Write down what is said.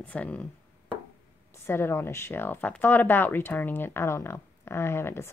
And set it on a shelf. I've thought about returning it. I don't know. I haven't decided.